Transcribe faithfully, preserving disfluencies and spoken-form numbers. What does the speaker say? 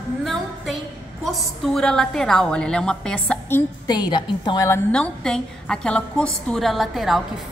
Não tem costura lateral, olha, ela é uma peça inteira, então ela não tem aquela costura lateral que